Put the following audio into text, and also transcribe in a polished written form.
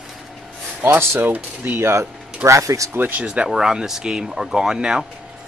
Also, the graphics glitches that were on this game are gone now.